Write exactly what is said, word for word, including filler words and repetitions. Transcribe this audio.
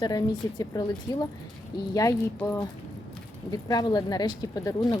Півтора місяці пролетіло, і я їй по... відправила нарешті подарунок.